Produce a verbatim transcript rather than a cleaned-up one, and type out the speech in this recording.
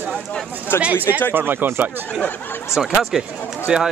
It's actually, it's Part of my contract. So, Katsuki, say hi.